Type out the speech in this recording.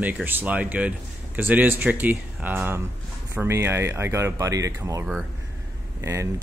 Make her slide good, because it is tricky. For me, I got a buddy to come over and